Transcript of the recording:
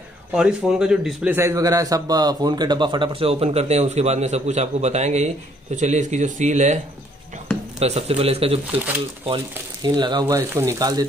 और इस फ़ोन का जो डिस्प्ले साइज़ वगैरह है सब फ़ोन का डब्बा फटाफट से ओपन करते हैं, उसके बाद में सब कुछ आपको बताएंगे ही। तो चलिए इसकी जो सील है, तो सबसे पहले इसका जो पेपर पॉलीथीन लगा हुआ है इसको निकाल देते।